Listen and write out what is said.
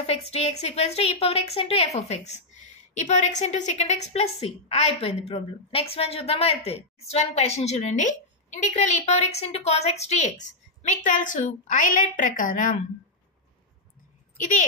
X dx equals to e power x into f of x, e power x into secant x plus c. అయిపోయింది problem. Next one చూద్దామా అయితే. Next one question చూడండి. Integral e power x into cos x dx. మీకు తెలుసు eyelet ప్రకారం ఇది.